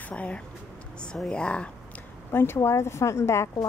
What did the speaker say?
Fire. So yeah, I'm going to water the front and back.